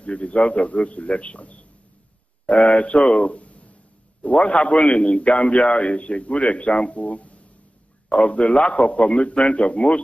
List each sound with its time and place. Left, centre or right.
0.0 s a man's voice: left